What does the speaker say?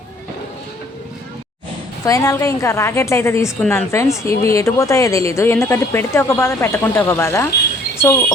ఫైనల్గా ఇంకా రాకెట్లు అయితే తీసుకున్నాను ఫ్రెండ్స్. ఇవి ఎటు పోతాయో తెలీదు, ఎందుకంటే పెడితే ఒక బాధ, పెట్టకుంటే ఒక బాధ. సో.